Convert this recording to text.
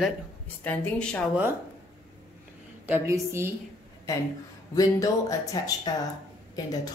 Standing shower, WC, and window attached in the